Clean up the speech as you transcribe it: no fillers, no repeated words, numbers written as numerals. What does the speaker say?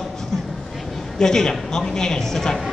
ยายจื้อหยัง ฮ้องง่ายๆ สั้นๆ